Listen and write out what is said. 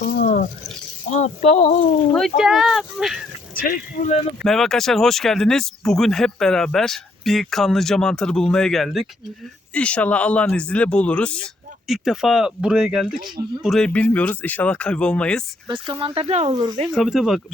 Abo. Hocam. Çek buranı. Merhaba arkadaşlar, hoş geldiniz. Bugün hep beraber bir kanlıca mantarı bulmaya geldik. İnşallah Allah'ın izniyle buluruz. İlk defa buraya geldik. Burayı bilmiyoruz. İnşallah kaybolmayız. Başka mantar da olur değil mi? Tabii tabii bak.